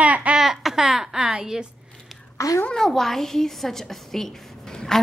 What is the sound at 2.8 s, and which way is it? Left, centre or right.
A child's voice, centre.